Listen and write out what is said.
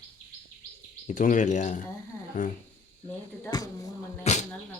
நீ தூங்கவே இல்லையா? நேற்று தான் ஒரு 3 மணி நேரம்னாலும்.